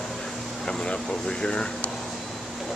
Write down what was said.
Coming up over here.